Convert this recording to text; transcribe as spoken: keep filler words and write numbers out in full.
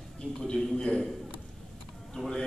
In podeljuje dovoljenje.